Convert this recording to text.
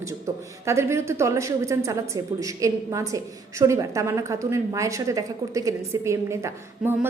অভিযুক্ত। তাদের বিরুদ্ধে তল্লাশি অভিযান চালাচ্ছে পুলিশ। এর মাঝে শনিবার তামান্না খাতুনের মায়ের সাথে দেখা করতে গেলেন সিপিএম নেতা মোহাম্মদ।